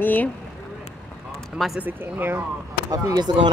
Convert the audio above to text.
Me and my sister came here a few years ago.